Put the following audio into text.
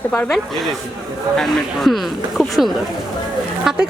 পারবেন। ये देखिए, हैंडमेड। খুব সুন্দর। হাতে।